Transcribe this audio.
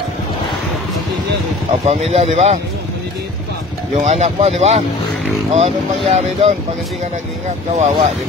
O, pamilya, di ba? Yung anak mo, di ba? O, anong mangyari doon pag hindi ka nag-ingat, kawawa, di ba?